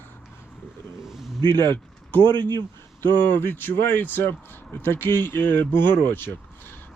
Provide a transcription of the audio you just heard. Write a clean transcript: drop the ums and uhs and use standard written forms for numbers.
Біля коренів, то відчувається такий бугорочок.